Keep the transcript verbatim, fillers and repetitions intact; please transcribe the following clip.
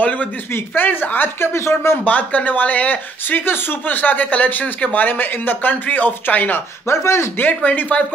Bollywood This Week. Friends, आज के episode में हम बात करने वाले हैं सीक्रेट सुपरस्टार के कलेक्शंस के बारे में in the country of China. Well friends, day twenty-five.